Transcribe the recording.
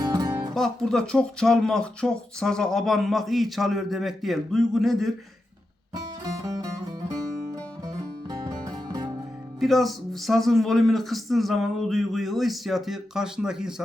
Bak burada çok çalmak, çok saza abanmak iyi çalıyor demek değil. Duygu nedir? Biraz sazın volümünü kıstığın zaman o duyguyu, o hissiyatı karşındaki insan.